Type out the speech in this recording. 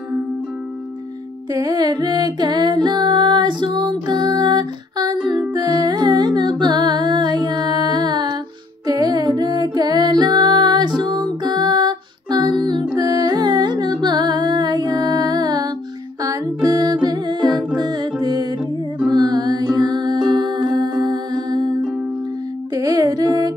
तेरे कैलाशों का अंत न पाया, तेरे कैलाशों का अंत न पाया, अंत बेअंत तेरे माया। तेरे।